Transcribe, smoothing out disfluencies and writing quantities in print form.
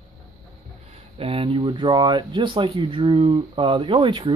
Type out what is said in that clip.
And you would draw it just like you drew the OH group.